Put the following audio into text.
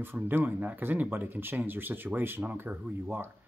From doing that, because anybody can change your situation. I don't care who you are.